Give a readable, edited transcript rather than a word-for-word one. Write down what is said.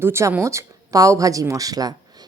2 চামচ পাওভাজি মশলা।